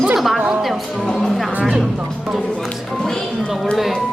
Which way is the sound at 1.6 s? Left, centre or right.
Centre.